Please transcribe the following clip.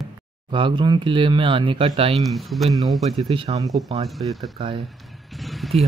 गागरोन किले में आने का टाइम सुबह 9 बजे से शाम को 5 बजे तक का है।